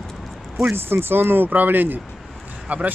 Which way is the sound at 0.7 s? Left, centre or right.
Right.